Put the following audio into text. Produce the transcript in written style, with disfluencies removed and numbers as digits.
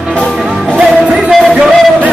Baby, please let it go.